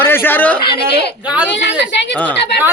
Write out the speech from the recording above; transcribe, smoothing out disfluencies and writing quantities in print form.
వేశారు?